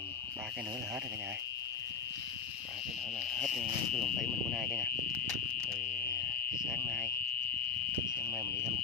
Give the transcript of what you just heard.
Ba cái nữa là hết rồi cả nhà. Ba cái nữa là hết cái lồng bẫy mình bữa nay cả nhà. Rồi sáng mai mình đi thăm.